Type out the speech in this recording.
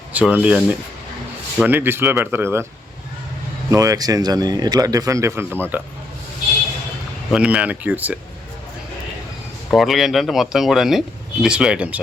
చూడండి, ఇవన్నీ డిస్ప్లే పెడతారు కదా, నో ఎక్స్చేంజ్ అని ఇట్లా డిఫరెంట్ డిఫరెంట్ అనమాట. ఇవన్నీ మ్యానిక్యూర్సే. టోటల్గా ఏంటంటే మొత్తం కూడా అన్ని డిస్ప్లే ఐటమ్స్.